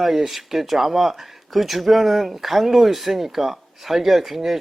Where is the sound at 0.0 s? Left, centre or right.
Centre.